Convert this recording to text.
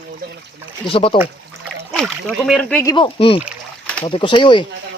Doon sa bato. Kung meron Kuya Gibo. Sabi ko sa iyo eh.